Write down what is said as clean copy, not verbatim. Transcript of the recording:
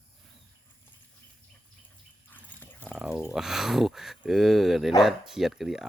เอา เอา เออ ได้แล่นเฉียดก็ดี เอ